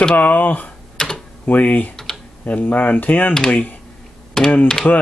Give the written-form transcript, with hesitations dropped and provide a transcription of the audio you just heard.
Of all, we, in line 10, we input.